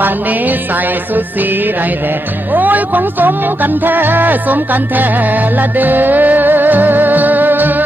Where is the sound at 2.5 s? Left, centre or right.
Right.